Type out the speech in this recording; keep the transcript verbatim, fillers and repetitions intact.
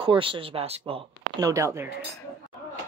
Course there's basketball. No doubt there.